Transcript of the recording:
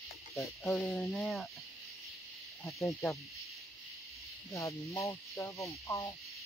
But other than that, I think I've gotten most of them off.